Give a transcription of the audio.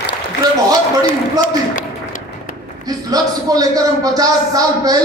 तो बहुत बड़ी उपलब्धि, जिस लक्ष्य को लेकर हम 50 साल पहले।